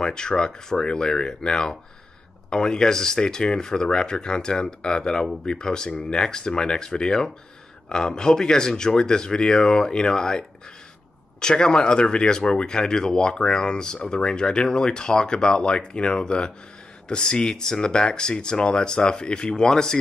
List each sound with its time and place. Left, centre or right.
0.0 s speech: left
5.2 s speech: centre